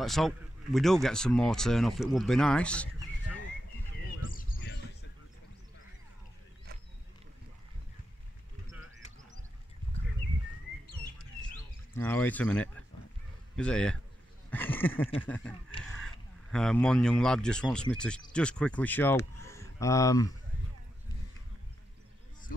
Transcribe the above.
Let's hope we do get some more turn up. It would be nice. Now wait a minute. Is it here? One young lad just wants me to just quickly show.